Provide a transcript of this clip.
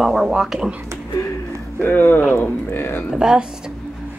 While we're walking. Oh, man. The best.